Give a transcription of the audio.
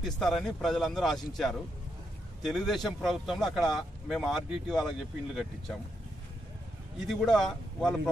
ఇస్తారని ప్రజలందరూ ఆశించారు. తెలుగుదేశం ప్రభుత్వంలో అక్కడ మేము ఆర్డిటి వాళ్ళకి చెప్పి ఇండ్లు కట్టించాము. ఇది కూడా వాళ్ళ.